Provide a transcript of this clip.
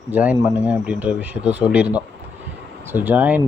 Join பண்ணுங்கள் அப்படின்ற விஷயத்த சொல்லியிருந்தோம். So join.